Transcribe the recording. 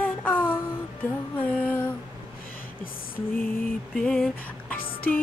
All the world is sleeping, I steal.